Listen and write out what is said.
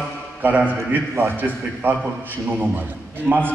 Care ați venit la acest spectacol și nu numai. M-ați